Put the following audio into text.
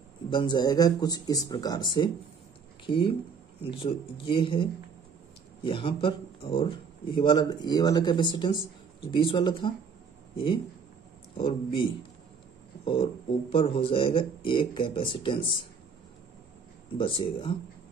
बन जाएगा कुछ इस प्रकार से कि जो ये है यहाँ पर और ये वाला कैपेसिटेंस जो बीच वाला था ये और बी, और ऊपर हो जाएगा एक कैपेसिटेंस बचेगा।